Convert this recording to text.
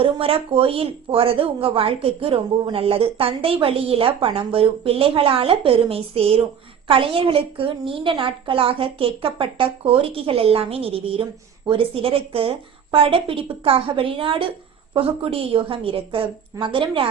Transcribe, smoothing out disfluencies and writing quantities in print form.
ஒரு முறை கோயில் போறது உங்க வாழ்க்கைக்கு ரொம்பவும் நல்லது. தந்தை வழியில பணம் வரும். பிள்ளைகளால பெருமை சேரும். கலைஞர்களுக்கு நீண்ட நாட்களாக கேட்கப்பட்ட கோரிக்கைகள் எல்லாமே நிறைவேறும். ஒரு சிலருக்கு படப்பிடிப்புக்காக வெளிநாடு போகக்கூடிய யோகம் இருக்கு. மகரம்.